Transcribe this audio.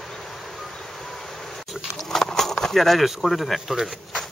いや、大丈夫です。これでね、取れる。